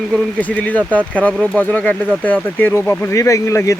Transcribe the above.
करून कशी दिली जातात, खराब रोप बाजूला काढले जातं. आता ते रोप आपण रिबॅगिंगला घेत.